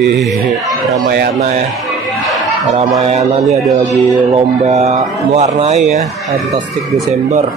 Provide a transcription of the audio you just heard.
Ramayana ya. Ramayana ini ada lagi lomba mewarnai ya, Fantastic Desember.